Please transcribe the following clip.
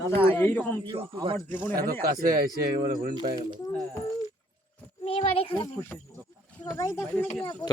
এইরকম আমার জীবনে এত কাছে এসে একেবারে হরিণ পাই গেল। আমি এবার এখানে সবাই দেখো।